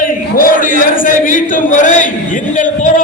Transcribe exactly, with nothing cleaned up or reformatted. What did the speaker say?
மோடி அரசை வீழ்த்தும் வரை எங்கள் போராட்டம்.